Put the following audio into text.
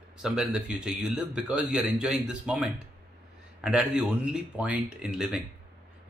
somewhere in the future. You live because you are enjoying this moment. And that is the only point in living.